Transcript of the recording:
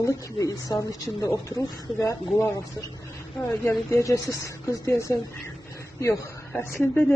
Kimi insanın içində oturur və qulaq asır. Yəni deyəcəksiniz, qız deyəsən, yox, əslində.